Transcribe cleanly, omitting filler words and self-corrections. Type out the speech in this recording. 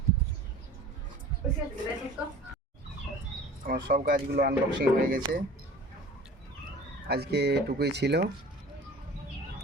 আমার সব গাছগুলো আনবক্সিং হয়ে গেছে। আজকে এটুকুই ছিল।